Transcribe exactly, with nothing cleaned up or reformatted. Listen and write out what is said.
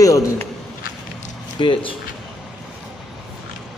Building, bitch.